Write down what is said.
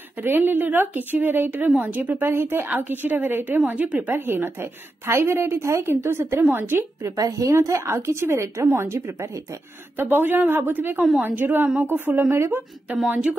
Rain ଲିଲିର କିଛି ଭେରାଇଟିରେ ମଞ୍ଜି prepare ହେଇଥାଏ, ଆଉ କିଛିଟା ଭେରାଇଟିରେ ମଞ୍ଜି ପ୍ରିପେୟାର ହେଇନଥାଏ। ଥାଇ ଭେରାଇଟି ଥାଏ, କିନ୍ତୁ ସେଥିରେ ମଞ୍ଜି ପ୍ରିପେୟାର ହେଇନଥାଏ, ଆଉ କିଛି ଭେରାଇଟିର ମଞ୍ଜି ପ୍ରିପେୟାର ହେଇଥାଏ। ତ ବହୁ ଜଣ ଭାବୁଥିବେ କଣ ମଞ୍ଜିରୁ ଆମକୁ ଫୁଲ ମିଳିବ? ତ ମଞ୍ଜିକୁ।